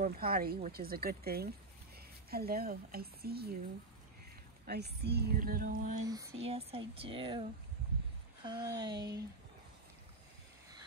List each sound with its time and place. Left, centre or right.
0.0 s speech: right
4.6 s speech: right
6.0 s speech: centre
8.5 s speech: centre